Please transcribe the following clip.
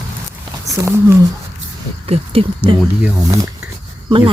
สองหมู่ เกือบเต็ม หมู่เดียวมัน มันหล